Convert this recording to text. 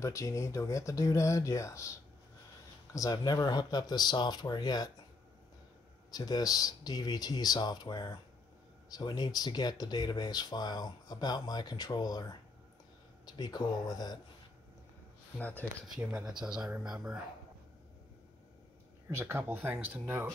But do you need to get the doodad? Yes. Because I've never hooked up this software yet to this DVT software. So it needs to get the database file about my controller to be cool with it. And that takes a few minutes, as I remember. Here's a couple things to note.